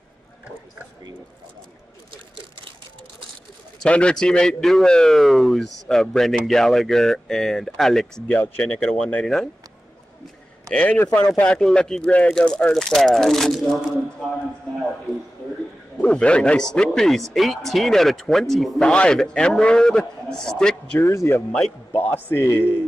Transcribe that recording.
Tundra teammate duos of Brendan Gallagher and Alex Galchenyuk at a 199. And your final pack, Lucky Greg of Artifact. Ladies and gentlemen, the time is now 8:30. Oh, very nice stick piece. 18 out of 25. Emerald stick jersey of Mike Bossy.